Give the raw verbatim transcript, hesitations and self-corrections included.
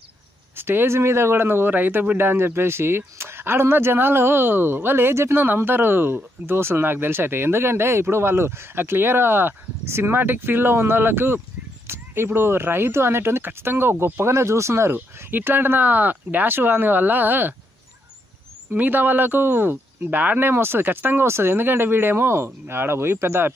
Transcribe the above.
Stage మీద కూడా నువ్వు రైతు బిడ్డ అని చెప్పేసి ఆడున్న జనాలు వాళ్ళు ఏది చెప్పినా నమ్ముతారు దోస్తులు నాకు తెలిసి అయితే. ఎందుకంటే ఇప్పుడు వాళ్ళు ఆ క్లియర్ సినిమాటిక్ ఫీల్డ్లో ఉన్న వాళ్ళకు ఇప్పుడు రైతు అనేటువంటి ఖచ్చితంగా గొప్పగానే చూస్తున్నారు. ఇట్లాంటి నా డాష్ వాని వల్ల మిగతా వాళ్ళకు బ్యాడ్ నేమ్ వస్తుంది, ఖచ్చితంగా వస్తుంది. ఎందుకంటే వీడేమో ఆడ పోయి పెద్ద.